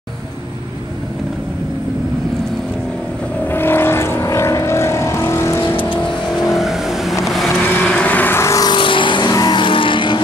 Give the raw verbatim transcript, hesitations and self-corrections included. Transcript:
(no speech)